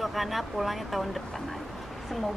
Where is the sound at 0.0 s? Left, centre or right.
Centre.